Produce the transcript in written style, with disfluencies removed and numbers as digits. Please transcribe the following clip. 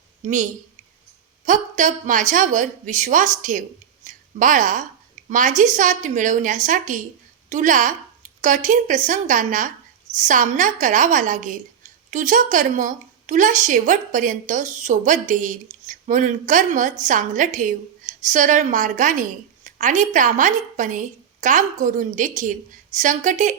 मी. फक्त माझ्यावर विश्वास ठेव. बाळा, माझी साथ मिळवण्यासाठी तुला कठीण प्रसंगांना सामना करावा लागेल. तुझं कर्म तुला शेवटपर्यंत सोबत देईल, म्हणून कर्म चांगलं ठेव. सरळ मार्गाने आणि प्रामाणिकपणे काम करून देखील संकटे.